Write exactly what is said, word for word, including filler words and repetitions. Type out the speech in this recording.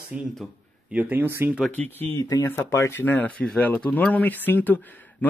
Cinto. E eu tenho um cinto aqui que tem essa parte, né, a fivela, tudo. Normalmente cinto não.